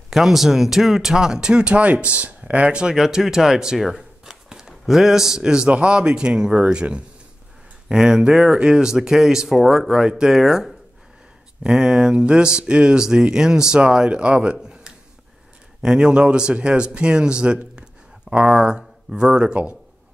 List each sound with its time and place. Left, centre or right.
0.1 s a man's voice: centre
11.6 s speech: centre
14.6 s a sound: centre
15.8 s a man's voice: centre
17.7 s a sound: centre
18.5 s a man's voice: centre